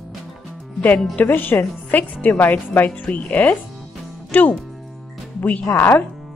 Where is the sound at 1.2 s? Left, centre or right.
Left.